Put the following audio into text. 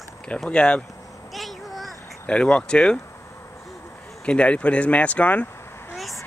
Careful, Gab. Daddy walk. Daddy walk too? Can Daddy put his mask on? Yes.